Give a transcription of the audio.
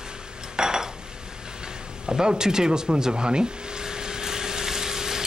About 2 tablespoons of honey.